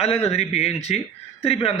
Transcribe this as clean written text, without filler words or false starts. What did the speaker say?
அதுலேருந்து திருப்பி ஏஞ்சி திருப்பி அந்த